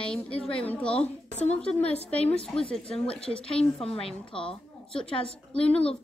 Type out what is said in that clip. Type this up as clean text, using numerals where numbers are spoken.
Name is Ravenclaw. Some of the most famous wizards and witches came from Ravenclaw, such as Luna.